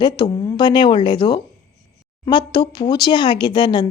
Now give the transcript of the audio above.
ತುಂಬಾ ಒಳ್ಳೆಯದು. ಮತ್ತು ಪೂಜೆ ಆಗಿದ್ದ ನಂತರ.